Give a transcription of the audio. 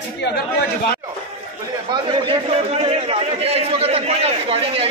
अगर कोई इस वक्त तक कोई ऐसी गाड़ी नहीं आई।